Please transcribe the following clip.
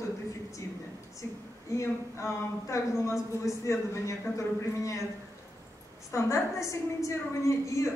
Эффективнее. И также у нас было исследование, которое применяет стандартное сегментирование и